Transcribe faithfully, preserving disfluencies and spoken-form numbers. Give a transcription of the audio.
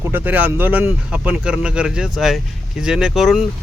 कुठंतरी आंदोलन आपण करणं गरजेचं आहे की जेणेकरून.